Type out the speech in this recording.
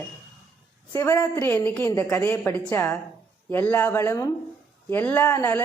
சிவராத்திரி அன்னைக்கு இந்த கதையை படித்தா எல்லா வளமும் எல்லா நல.